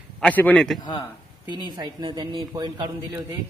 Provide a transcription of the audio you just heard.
असे पण येते. हा, तिन्ही साईडनं त्यांनी पॉईंट काढून दिले होते.